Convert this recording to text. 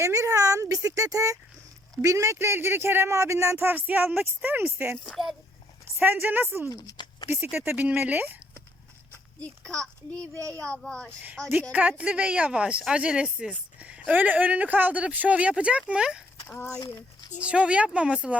Emirhan, bisiklete binmekle ilgili Kerem abinden tavsiye almak ister misin? Sence nasıl bisiklete binmeli? Dikkatli ve yavaş. Dikkatli ve yavaş, acelesiz. Öyle önünü kaldırıp şov yapacak mı? Hayır. Şov yapmaması lazım.